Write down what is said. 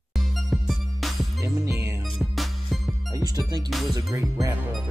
Eminem. I used to think he was a great rapper.